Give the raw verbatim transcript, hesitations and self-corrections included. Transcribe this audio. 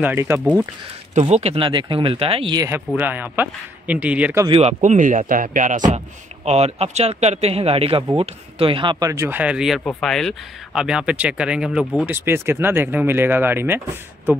गाड़ी का बूट, तो वो कितना देखने को मिलता है। ये है पूरा यहाँ पर इंटीरियर का व्यू आपको मिल जाता है प्यारा सा। और अब चेक करते हैं गाड़ी का बूट, तो यहाँ पर जो है रियर प्रोफाइल, अब यहाँ पे चेक करेंगे हम लोग बूट स्पेस कितना देखने को मिलेगा गाड़ी में। तो।